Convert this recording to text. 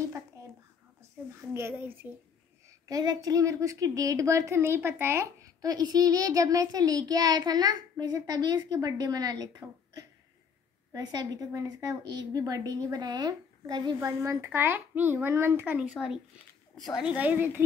नहीं पता है, वापस से भाग गया गाइस ये। गाइस एक्चुअली मेरे को इसकी डेट बर्थ नहीं पता है, तो इसीलिए जब मैं इसे लेके आया था ना, मैं इसे तभी इसकी बर्थडे मना लेता हूँ। वैसे अभी तक मैंने इसका एक भी बर्थडे नहीं बनाया है। गाइस ये 1 मंथ का है, नहीं 1 मंथ का नहीं, सॉरी गाइस ये 3।